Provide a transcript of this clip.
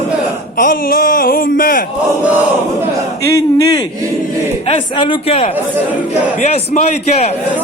Allahümme inni es'eluke bi esmaike.